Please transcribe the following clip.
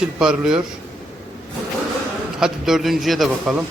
Parlıyor. Hadi dördüncüye de bakalım.